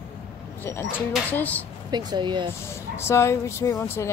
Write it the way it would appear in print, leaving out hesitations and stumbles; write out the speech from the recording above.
Is it, and 2 losses? I think so, yeah. So we just move on to the